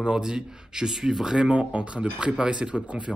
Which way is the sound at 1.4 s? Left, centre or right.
Right.